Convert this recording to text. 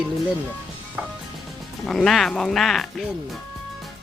กินหรือเล่นเนี่ย มองหน้ามองหน้า เล่นเนี่ย